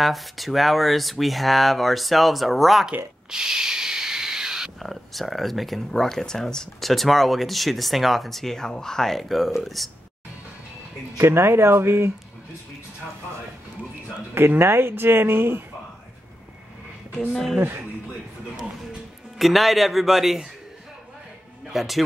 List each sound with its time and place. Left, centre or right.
0.0 s speech: centre
3.3 s a sound: centre
4.7 s speech: centre
11.1 s speech: right
14.3 s speech: right
17.3 s speech: centre
17.6 s speech: right
19.3 s speech: centre
21.6 s speech: centre